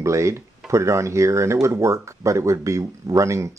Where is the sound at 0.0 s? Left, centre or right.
Right.